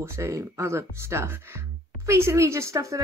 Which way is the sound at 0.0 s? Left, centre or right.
Right.